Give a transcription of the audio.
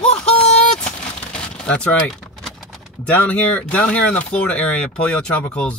What? That's right. Down here in the Florida area, Pollo Tropical's